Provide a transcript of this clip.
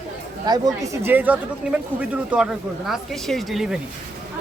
তাই বলতেছি যে যতটুকু নেবেন খুবই দ্রুত অর্ডার করবেন। আজকে শেষ ডেলিভারি।